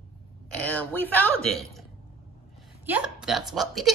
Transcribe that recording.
And we found it. Yep, that's what we did.